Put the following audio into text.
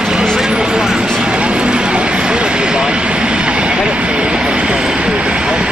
Single class.